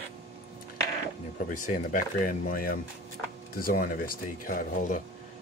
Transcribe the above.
You'll probably see in the background my design of SD card holder.